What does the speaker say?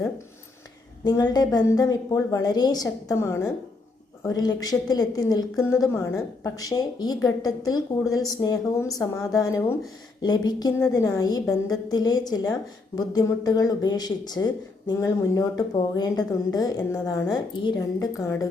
നിങ്ങളുടെ ബന്ധം ഇപ്പോൾ വളരെ ശക്തമാണ്, ഒരു ലക്ഷ്യത്തിലെത്തി നിൽക്കുന്നതുമാണ്. പക്ഷേ ഈ ഘട്ടത്തിൽ കൂടുതൽ സ്നേഹവും സമാധാനവും ലഭിക്കുന്നതിനായി ബന്ധത്തിലെ ചില ബുദ്ധിമുട്ടുകൾ ഉപേക്ഷിച്ച് നിങ്ങൾ മുന്നോട്ട് പോകേണ്ടതുണ്ട് എന്നതാണ് ഈ രണ്ട് കാർഡുകൾ.